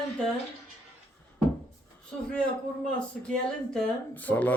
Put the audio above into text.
Sofraya kurması gelinden. Salat.